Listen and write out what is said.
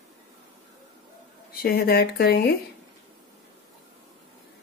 शहद ऐड करेंगे।